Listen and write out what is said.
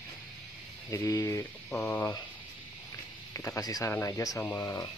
Jadi kita kasih saran aja sama